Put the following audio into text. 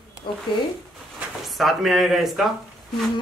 Okay. साथ में आएगा इसका।